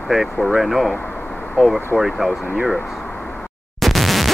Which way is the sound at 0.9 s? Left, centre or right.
Left.